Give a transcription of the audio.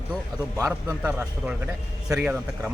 ಅದು ಭಾರತದಂಥ ರಾಷ್ಟ್ರದೊಳಗಡೆ ಸರಿಯಾದಂಥ ಕ್ರಮ.